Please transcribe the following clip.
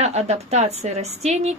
Адаптации растений.